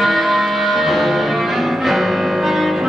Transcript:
(no speech)